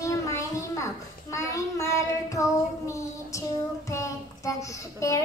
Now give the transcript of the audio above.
Miny, mo. My mother told me to pick the berry.